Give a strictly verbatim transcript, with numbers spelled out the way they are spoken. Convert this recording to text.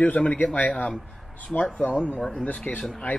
Do is I'm gonna get my um, smartphone, or in this case an iPhone.